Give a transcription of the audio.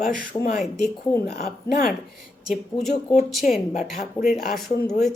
সময় দেখুন আপনার যে পুজো করছেন বা ঠাকুরের আসন রয়েছে।